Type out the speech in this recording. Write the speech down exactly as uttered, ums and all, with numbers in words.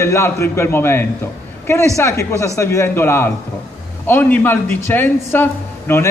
Dell'altro in quel momento? Che ne sa che cosa sta vivendo l'altro? Ogni maldicenza non è